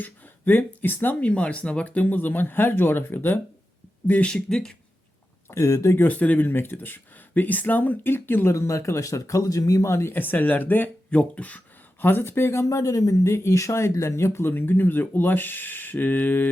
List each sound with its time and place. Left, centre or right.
0.0 s speech: left
1.2 s speech: left
4.2 s speech: centre
5.5 s speech: left
6.0 s speech: left
8.5 s speech: left
9.9 s speech: left
12.6 s speech: left